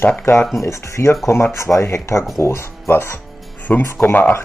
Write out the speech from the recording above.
Stadtgarten ist 4,2 Hektar groß, was 5,8